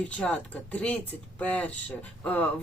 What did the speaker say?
Дівчатка, 31.